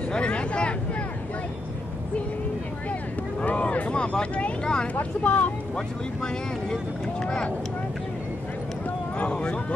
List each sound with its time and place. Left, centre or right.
0.1 s speech: left
2.9 s vehicle: left
3.9 s speech: left
5.2 s speech: left
5.8 s speech: centre
9.2 s speech: left